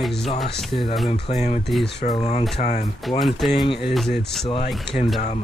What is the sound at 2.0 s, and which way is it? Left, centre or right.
Speech, left.